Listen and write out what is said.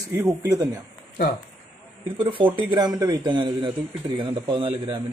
ഈ ഹുക്കിൽ തന്നെയാണ്. ഇതിപ്പോ ഒരു 40 ഗ്രാമിന്റെ വെയിറ്റാണ് ഞാൻ ഇതിനകത്ത് ഇട്ടിരിക്കുന്നുണ്ട്. 14 ഗ്രാമിന്റെ.